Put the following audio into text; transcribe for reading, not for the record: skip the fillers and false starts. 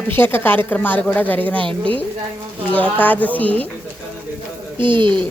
అభిషేక కార్యక్రమాలు కూడా జరిగినాయండి. ఈ ఏకాదశి ఈ.